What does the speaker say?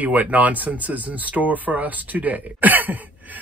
What nonsense is in store for us today.